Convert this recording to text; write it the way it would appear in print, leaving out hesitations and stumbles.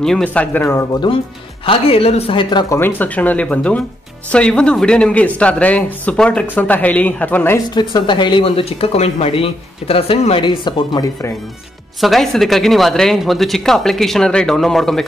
ನೀವು ಮಿಸ್ ಆಗದೆ ನೋಡ್ಬೋದು. ಹಾಗೆ ಎಲ್ಲರೂ ಸಹ ಈ ತರ ಕಾಮೆಂಟ್ ಸೆಕ್ಷನ್ ಅಲ್ಲಿ ಬಂದು ಸೊ ಈ ಒಂದು ವಿಡಿಯೋ ನಿಮಗೆ ಇಷ್ಟ ಆದ್ರೆ ಸೂಪರ್ ಟ್ರಿಕ್ಸ್ ಅಂತ ಹೇಳಿ ಅಥವಾ ನೈಸ್ ಟ್ರಿಕ್ಸ್ ಅಂತ ಹೇಳಿ ಒಂದು ಚಿಕ್ಕ ಕಾಮೆಂಟ್ ಮಾಡಿ, ಈ ತರ ಸೆಂಡ್ ಮಾಡಿ ಸಪೋರ್ಟ್ ಮಾಡಿ friends. So guys, ಇದಕ್ಕಾಗಿ ನೀವಾದ್ರೆ ಒಂದು ಚಿಕ್ಕ ಅಪ್ಲಿಕೇಶನ್ ಆದ್ರೆ ಡೌನ್ಲೋಡ್ ಮಾಡ್ಕೊಬೇಕು.